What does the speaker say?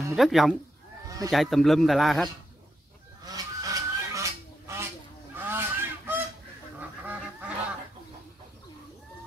Rất rộng, nó chạy tùm lum tà la hết.